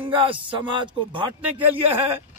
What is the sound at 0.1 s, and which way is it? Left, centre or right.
Speech, centre.